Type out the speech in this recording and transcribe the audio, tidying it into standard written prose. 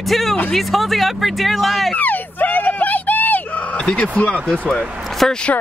Two, he's holding on for dear life. He's trying to bite me! I think it flew out this way. For sure.